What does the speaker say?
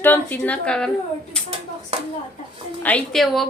ಅಷ್ಟೊಂದು ತಿನ್ನಕ್ಕಾಗಲ್ಲ. Tiffin box ಇಲ್ಲ. ಐತೆ, ಹೋಗ್.